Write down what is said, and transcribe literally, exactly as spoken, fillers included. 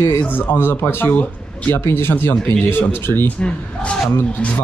On zapłacił ja pięćdziesiąt i on pięćdziesiąt, czyli tam dwa.